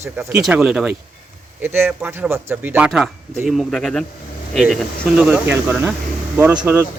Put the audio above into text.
কি ছাগল এটা ভাই? এটা পাঁঠার বাচ্চা, বিডা। পাঠা। দেখি মুখ দেখা দেন। এই দেখেন, সুন্দর করে খেয়াল করেন, হ্যাঁ, বড় সড়ো।